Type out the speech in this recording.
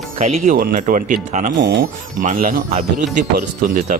కలిగి ఉన్నటువంటి ధనము మనలను అభివృద్ధి పరుస్తుంది.